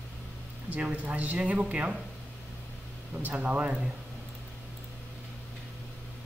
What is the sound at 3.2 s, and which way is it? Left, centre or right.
Speech, right.